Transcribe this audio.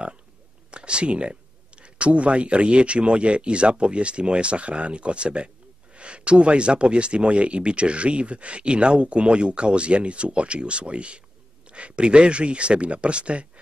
Sine, čuvaj riječi moje i zapovijesti moje sahrani kod sebe. Čuvaj zapovijesti moje i bit ćeš živ i nauku moju kao zjenicu očiju svojih. Priveži ih sebi na prste.